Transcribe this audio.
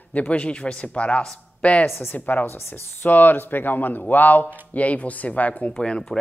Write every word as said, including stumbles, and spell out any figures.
Depois a gente vai separar as peças, separar os acessórios, pegar o manual e aí você vai acompanhando por